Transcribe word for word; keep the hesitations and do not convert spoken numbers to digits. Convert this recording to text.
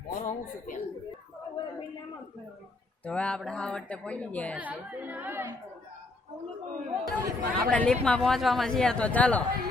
તો હવે આપણે હા વખતે પહોંચી ગયા છીએ. આપણે લિફ્ટમાં પહોંચવામાં છીએ, તો ચાલો.